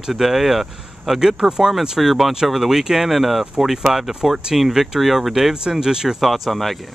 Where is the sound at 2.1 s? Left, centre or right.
Centre.